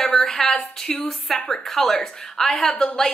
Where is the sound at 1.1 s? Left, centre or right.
Centre.